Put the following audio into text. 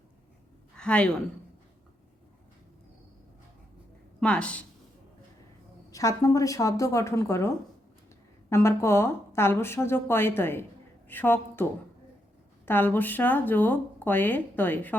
হায়ন। মাস। 7 নম্বরে শব্দ গঠন করো। নাম্বার ক, তালবস্য যোগ কয়ে তয়ে, শক্ত। তালবস্য যোগ কয়ে তয়ে।